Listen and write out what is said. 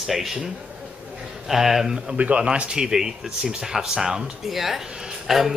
Station. And we've got a nice TV that seems to have sound. Yeah.